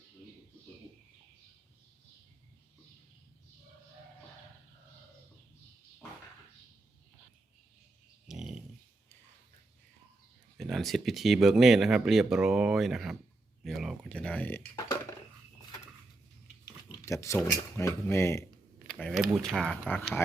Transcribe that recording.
นี่ เป็นอันเสร็จพิธีเบิกเนตรนะครับ เรียบร้อยนะครับ เดี๋ยวเราก็จะได้ จัดส่งให้คุณแม่ไปไว้บูชาค้าขาย